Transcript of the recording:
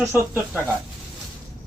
70 টাকা।